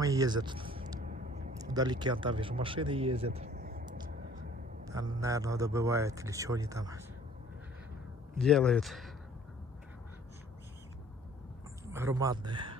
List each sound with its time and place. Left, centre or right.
0.0 s a man's voice: centre
3.5 s a sound: right
5.2 s speech: centre
8.4 s a man's voice: centre
11.8 s a man's voice: centre